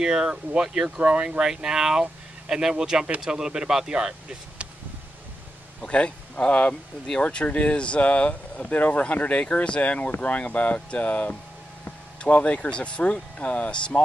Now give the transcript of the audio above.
Here, what you're growing right now, and then we'll jump into a little bit about the art. Okay, the orchard is a bit over 100 acres, and we're growing about 12 acres of fruit, small.